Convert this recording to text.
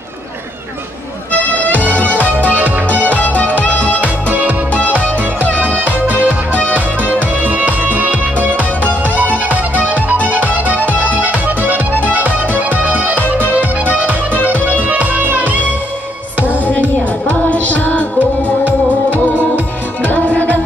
В стороне от большаков, в городах.